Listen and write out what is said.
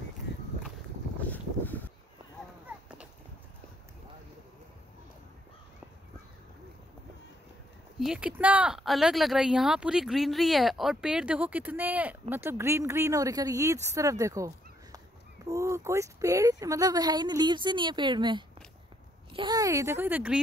ये कितना अलग लग रहा है, यहाँ पूरी ग्रीनरी है और पेड़ देखो कितने मतलब ग्रीन ग्रीन हो रखे हैं। और ये इस तरफ देखो वो कोई पेड़ ही मतलब है ही नहीं, लीव्स ही नहीं है पेड़ में। क्या है ये देखो इधर ग्रीन।